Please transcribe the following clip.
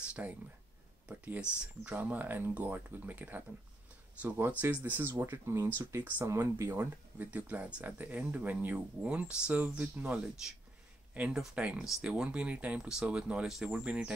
Time. But yes, drama and God will make it happen. So God says this is what it means to take someone beyond with your glance. At the end, when you won't serve with knowledge, end of times, there won't be any time to serve with knowledge, there won't be any time.